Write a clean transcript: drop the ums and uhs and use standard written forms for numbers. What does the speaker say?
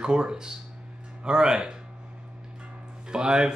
Chorus. All right. 5.